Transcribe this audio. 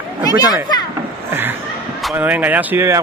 Escúchame. Bueno, venga, ya si bebe agua.